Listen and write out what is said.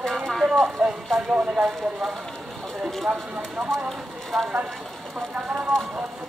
しての理解をお願いしております。恐れ入ります。東の方へお進みください。こちらからも。